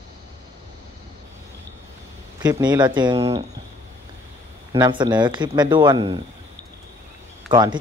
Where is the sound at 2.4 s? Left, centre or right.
Centre.